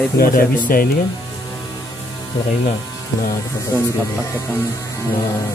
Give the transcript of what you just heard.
Nggak ada habisnya ini kan. Kalau nah, kita Langsung kita paketannya. Nah.